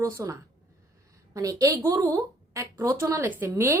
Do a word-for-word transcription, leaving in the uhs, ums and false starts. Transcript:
রচনা, মানে এই গরু এক রচনা লেখছে মেয়ে।